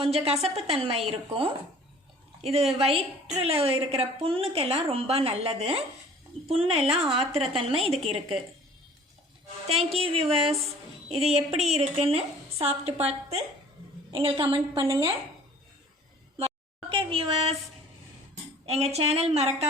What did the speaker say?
கொஞ்சம் கசப்பு தன்மை இருக்கும். இது வயிற்றில் இருக்கிற புண்ணுக்கெல்லாம் ரொம்ப நல்லது. புண்ணெல்லாம் ஆத்துற தன்மை இதுக்கு இருக்குது. Thank you viewers. இது எப்படி இருக்குன்னு சாப்பிட்டு பார்த்து எங்களுக்கு கமெண்ட் பண்ணுங்கள். ஓகே வியூவர்ஸ், எங்கள் சேனல் மறக்காம.